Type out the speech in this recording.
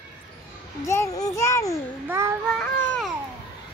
Jan Jan Baba.